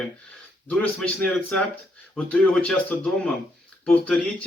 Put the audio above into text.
Дуже смачний рецепт, готую його часто вдома. Повторіть.